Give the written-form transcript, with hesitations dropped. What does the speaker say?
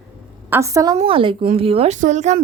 আসসালামু আলাইকুম viewers, welcome.